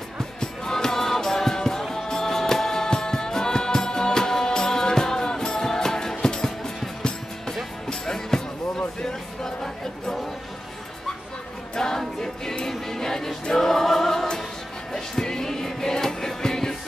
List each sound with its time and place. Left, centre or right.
0.4 s music: centre
11.7 s music: centre